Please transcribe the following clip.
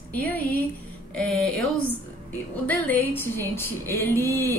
E aí, o Deleite, gente, ele